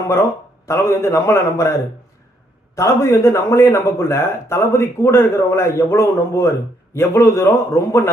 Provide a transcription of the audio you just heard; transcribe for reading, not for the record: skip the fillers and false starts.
நம்புறோம், தளபதி வந்து நம்மளை நம்புறாரு. தளபதி வந்து நம்மளே நம்பக்குள்ள தளபதி கூட இருக்கிறவங்கள எவ்வளவு நம்புவார், எவ்வளவு தூரம் ரொம்ப.